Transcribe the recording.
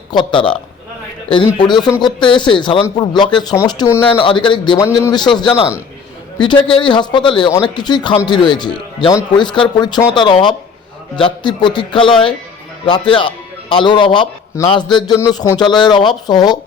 কর্তারা। এদিন পরিদর্শন করতে এসে সালানপুর ব্লকের সমষ্টি উন্নয়ন আধিকারিক দেবাঞ্জন বিশ্বাস জানান, পিঠাকেয়ারি হাসপাতালে অনেক কিছুই খামতি রয়েছে, যেমন পরিষ্কার পরিচ্ছন্নতার অভাব, যাত্রী প্রতীক্ষালয়, রাতে আলোর অভাব, নার্সদের জন্য শৌচালয়ের অভাব সহ।